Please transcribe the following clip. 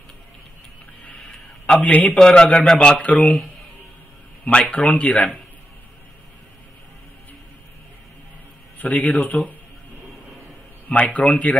अब यहीं पर अगर मैं बात करूं माइक्रोन की रैम, तो देखिए दोस्तों माइक्रोन की।